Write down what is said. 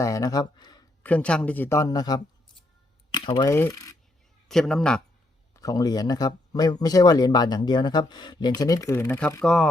แต่นะครับ เครื่องชั่งดิจิตอลนะครับ เอาไว้ เทียบน้ำหนัก ของเหรียญนะครับ ไม่ใช่ว่าเหรียญบาทอย่างเดียวนะครับ เหรียญชนิดอื่นนะครับ ก็